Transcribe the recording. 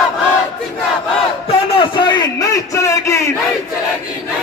तानाशाही नहीं चलेगी, नहीं चलेगी।